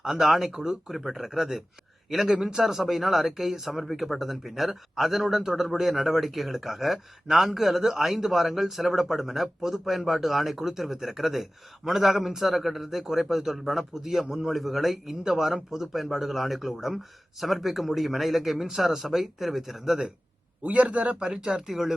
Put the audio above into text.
அந்த ஆணைக்குழு குறிப்பிட்டிருக்கிறது. இலங்கை மின்சார சபையினால் அறிக்கை சமர்ப்பிக்கப்பட்டதன் பின்னர் அதனுடன் தொடர்புடைய நடவடிக்கைகளுக்காக 4 அல்லது 5 வாரங்கள் செலவிடப்படும் என பொது பயன்பாட்டு ஆணைக்குழு தெரிவித்திருக்கிறது. முன்னதாக மின்சார கட்டணத்தை குறைப்பது தொடர்பான புதிய முன்மொழிவுகளை இந்த வாரம் பொது பயன்பாடுகள் ஆணைக்குழுவிடம் சமர்ப்பிக்க முடியும் என இலங்கை மின்சார சபை தெரிவித்திருந்தது. உயர்தர பரீட்சார்த்திகளுக்கு.